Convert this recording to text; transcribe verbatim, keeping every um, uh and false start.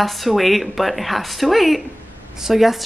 Has to wait, but it has to wait. So yesterday